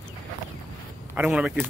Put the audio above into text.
I don't want to make this